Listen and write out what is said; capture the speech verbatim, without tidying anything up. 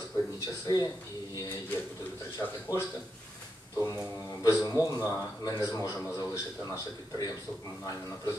Складні часи і є куди витрачати кошти. Тому, безумовно, ми не зможемо залишити наше підприємство комунальне на.